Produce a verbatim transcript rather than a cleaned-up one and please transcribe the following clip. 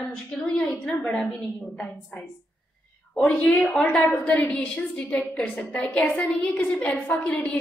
मुश्किल हो या इतना बड़ा भी नहीं होता इन साइज। और ये all type of the radiations detect कर सकता है कि ऐसा नहीं है कि सिर्फ अल्फा की रेडिएशन।